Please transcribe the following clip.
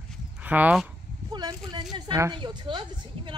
好。不能不能，那上面有车子，因为。